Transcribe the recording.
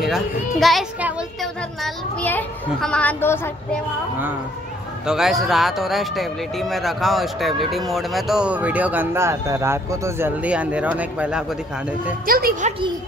Guys क्या बोलते हैं, उधर नल भी है, हम हाथ धो सकते हैं वहाँ। हाँ तो गाइस रात हो रहा है, स्टेबिलिटी में रखा हूँ, स्टेबिलिटी मोड में तो वीडियो गंदा आता है रात को, तो जल्दी अंधेरा होने के पहले आपको दिखा देते। जल्दी भागी।